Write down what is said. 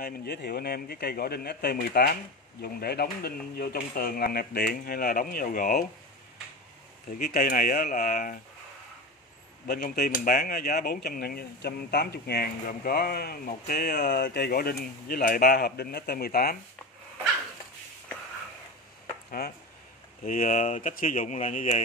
Nay mình giới thiệu anh em cái cây gõ đinh ST18 dùng để đóng đinh vô trong tường làm nẹp điện hay là đóng vào gỗ. Thì cái cây này á là bên công ty mình bán giá 480 ngàn, gồm có một cái cây gõ đinh với lại 3 hộp đinh ST18. Đó. Thì cách sử dụng là như vậy.